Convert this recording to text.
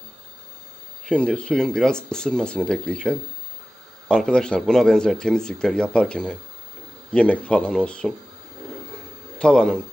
Şimdi suyun biraz ısınmasını bekleyeceğim. Arkadaşlar buna benzer temizlikler yaparken yemek falan olsun, tavanın